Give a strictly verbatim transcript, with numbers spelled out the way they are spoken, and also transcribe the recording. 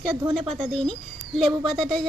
ধনে পাতা দিইনি, লেবু পাতাটা।